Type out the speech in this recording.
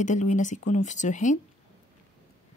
اللوينات يكونوا مفتوحين.